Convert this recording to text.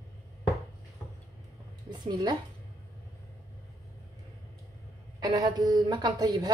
بسم الله. أنا هاد الماء كنطيبها.